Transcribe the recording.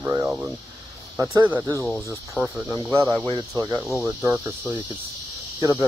Albin. I tell you, that digital is just perfect, and I'm glad I waited till it got a little bit darker so you could get a better.